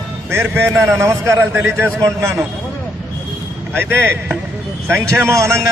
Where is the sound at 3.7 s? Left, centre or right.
Right.